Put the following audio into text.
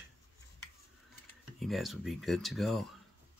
You guys would be good to go.